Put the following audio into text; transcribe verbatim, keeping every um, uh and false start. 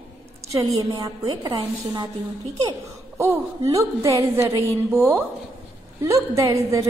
चलिए मैं आपको एक राइम सुनाती हूँ, ठीक है। Oh look there is a rainbow, look there is a.